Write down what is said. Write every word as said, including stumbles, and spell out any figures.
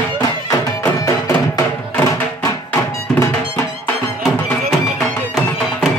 (no speech)